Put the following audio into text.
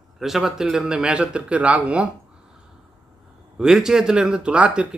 ரிஷபத்தில் இருந்து மேஷத்திற்கு ராகுவும், விருச்சிகத்திலிருந்து துலாத்திற்கு